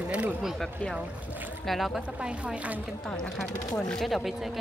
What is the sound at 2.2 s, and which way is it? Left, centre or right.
Speech, centre.